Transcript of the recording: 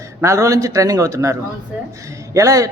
4 రోజుల నుంచి ట్రైనింగ్ అవుతున్నారు. అవును సార్. ఎలా?